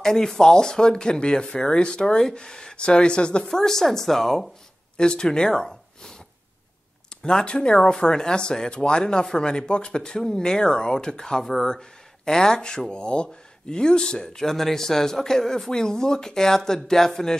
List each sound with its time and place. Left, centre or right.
0.0 s speech: centre
2.8 s speech: left
3.4 s speech: centre
4.9 s speech: left
7.2 s speech: left